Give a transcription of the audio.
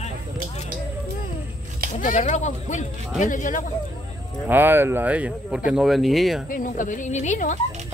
¿Dónde agarró agua? Will, ¿quién le dio el agua? Ah, ella, porque no venía. Sí, nunca venía, ni vino, ¿ah?